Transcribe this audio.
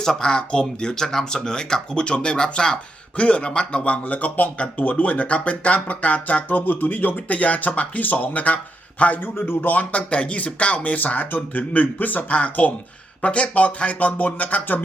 ษภาคม เดี๋ยวจะนำเสนอให้กับคุณผู้ชมได้รับทราบ เพื่อระมัดระวังและก็ป้องกันตัวด้วยนะครับ เป็นการประกาศจากกรมอุตุนิยมวิทยาฉบับที่ 2 นะครับ พายุฤดูร้อนตั้งแต่ 29 เมษายนจนถึง 1 พฤษภาคม ประเทศตอนไทยตอนบนนะครับจะ